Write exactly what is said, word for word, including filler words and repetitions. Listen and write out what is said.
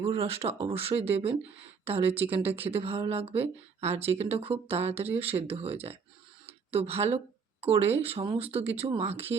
লেবুর রসটা অবশ্যই দেবেন, তাহলে চিকেনটা খেতে ভালো লাগবে আর চিকেনটা খুব তাড়াতাড়িও সেদ্ধ হয়ে যায়। তো ভালো করে সমস্ত কিছু মাখিয়ে।